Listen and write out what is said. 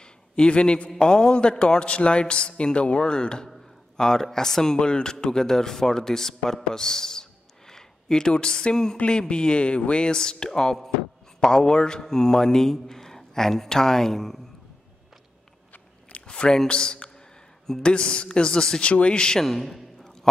Even if all the torchlights in the world are assembled together for this purpose, it would simply be a waste of power, money, and time. Friends, this is the situation.